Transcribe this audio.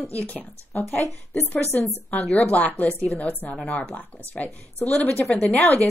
You can't, okay? This person's on your blacklist, even though it's not on our blacklist, right? It's a little bit different than nowadays.